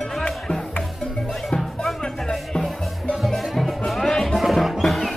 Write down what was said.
Cómatela. Ay.